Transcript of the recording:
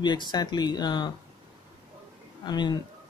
Be exactly, I mean,